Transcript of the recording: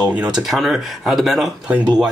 You know, to counter the meta, playing Blue Eyes.